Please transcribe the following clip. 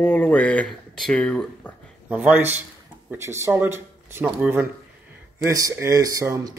All the way to my vise, which is solid, it's not moving. This is some